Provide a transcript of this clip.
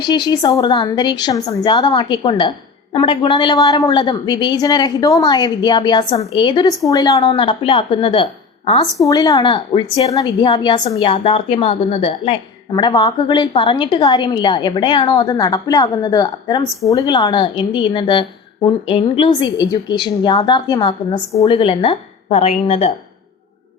ഭിന്നശേഷി സൗഹൃദ അന്തരീക്ഷം സംജാതമാക്കിക്കൊണ്ട് നമ്മുടെ ഗുണനിലവാരമുള്ളതും വിവേചനരഹിതവുമായ വിദ്യാഭ്യാസം ഏതൊരു സ്കൂളിലാണോ നടപ്പിലാക്കുന്നത്, ആ സ്കൂളിലാണ് ഉൾച്ചേർന്ന വിദ്യാഭ്യാസം യാഥാർത്ഥ്യമാകുന്നത്, അല്ലേ? നമ്മുടെ വാക്കുകളിൽ പറഞ്ഞിട്ട് കാര്യമില്ല. എവിടെയാണോ അത് നടപ്പിലാകുന്നത്, അത്തരം സ്കൂളുകളാണ് എന്ത് ചെയ്യുന്നത്? ഇൻക്ലൂസീവ് എഡ്യൂക്കേഷൻ യാഥാർത്ഥ്യമാക്കുന്ന സ്കൂളുകളെന്ന് പറയുന്നത്.